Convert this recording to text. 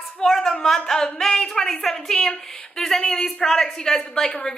For the month of May 2017. If there's any of these products you guys would like a review